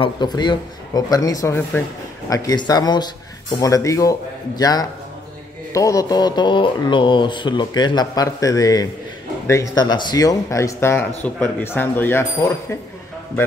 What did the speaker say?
Autofrío. Con permiso, jefe. Aquí estamos. Como les digo, ya todo lo que es la parte de instalación. Ahí está supervisando ya Jorge.